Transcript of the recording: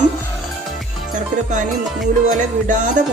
ശർക്കര പാനി നൂല് പോലെ വിടാതെ.